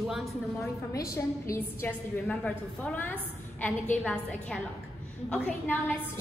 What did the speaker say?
You want to know more information, please just remember to follow us and give us a catalog. Okay, now let's